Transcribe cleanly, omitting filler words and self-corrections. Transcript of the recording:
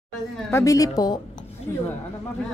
Pabili po.